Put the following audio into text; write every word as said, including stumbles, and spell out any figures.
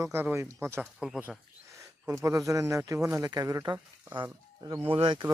আর ওই পচা, ফুল পচা, ফুল পচার জন্য নেটিভো নাহলে ক্যাবিরোটা। আর এটা মোজাইক।